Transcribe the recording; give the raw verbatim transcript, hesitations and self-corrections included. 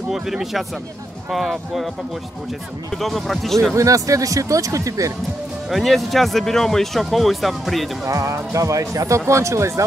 Было перемещаться по, по, по площади, получается. Удобно, практично. Вы, вы на следующую точку теперь? Не, сейчас заберем еще колу и сюда приедем. А, давайте. А то кончилось, да?